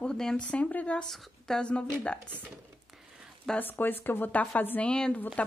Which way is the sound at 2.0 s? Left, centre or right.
Left.